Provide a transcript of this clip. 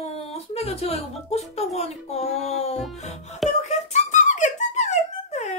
순백이가 제가 이거 먹고 싶다고 하니까 내가 괜찮다고 괜찮다고 했는데.